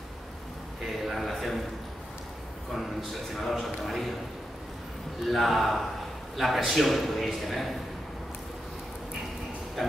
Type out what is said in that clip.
La relación con el seleccionador Santamaría, la presión que podíais tener.